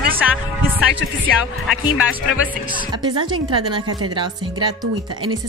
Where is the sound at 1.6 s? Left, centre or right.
Centre.